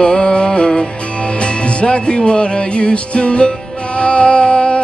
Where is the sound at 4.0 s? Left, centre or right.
Left.